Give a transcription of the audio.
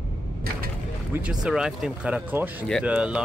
We just arrived in Qaraqosh, the